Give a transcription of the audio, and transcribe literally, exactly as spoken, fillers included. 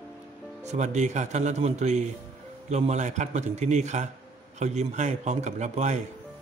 สวัสดีค่ะท่านรัฐมนตรี ลมอะไรพัดมาถึงที่นี่คะ เขายิ้มให้พร้อมกับรับไหว้